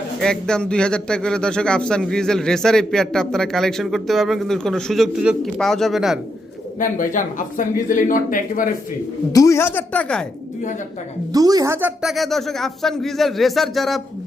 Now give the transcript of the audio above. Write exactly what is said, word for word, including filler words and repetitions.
একদম দুই হাজার টাকা করে দর্শক আফসান গ্রিজেল রেসার এই পেয়ারটা আপনারা কালেকশন করতে পারবেন, কিন্তু কোনো সুযোগ টুযোগ কি পাওয়া যাবে না আর? নেন ভাই যান, আফসান গ্রিজেল এই নটটা একেবারে ফ্রি। দুই হাজার টাকায়? দুই হাজার টাকা। দুই হাজার টাকায় দর্শক আফসান গ্রিজেল রেসার যারা।